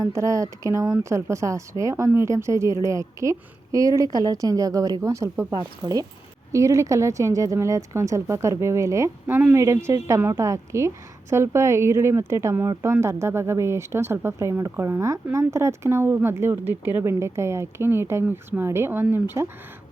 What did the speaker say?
ನಂತರ ಅದಕ್ಕೆ ನಾವು ಒಂದು ಸ್ವಲ್ಪ ಸಾಸಿವೆ, ಒಂದು ಮೀಡಿಯಮ್ ಸೈಜ್ ಈರುಳ್ಳಿ ಹಾಕಿ, ಈರುಳ್ಳಿ ಕಲರ್ ಚೇಂಜ್ ಆಗೋವರೆಗೂ ಒಂದು ಸ್ವಲ್ಪ ಬಾಡಿಸ್ಕೊಳ್ಳಿ. ಈರುಳ್ಳಿ ಕಲರ್ ಚೇಂಜ್ ಆದಮೇಲೆ ಅದಕ್ಕೆ ಒಂದು ಸ್ವಲ್ಪ ಕರಿಬೇವು ಎಲೆ, ನಾನು medium size tomato ಹಾಕಿ ಸ್ವಲ್ಪ ಈರುಳ್ಳಿ ಮತ್ತು ಟೊಮೊಟೊ ಒಂದು ಅರ್ಧ ಭಾಗ ಬೇಯಷ್ಟು ಒಂದು ಸ್ವಲ್ಪ ಫ್ರೈ ಮಾಡ್ಕೊಳ್ಳೋಣ. ನಂತರ ಅದಕ್ಕೆ ನಾವು ಮೊದಲೇ ಹುರಿದಿಟ್ಟಿರೋ ಬೆಂಡೆಕಾಯಿ ಹಾಕಿ ನೀಟಾಗಿ ಮಿಕ್ಸ್ ಮಾಡಿ ಒಂದು ನಿಮಿಷ.